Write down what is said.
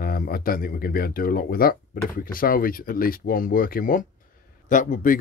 I don't think we're going to be able to do a lot with that, but if we can salvage at least one working one, that would be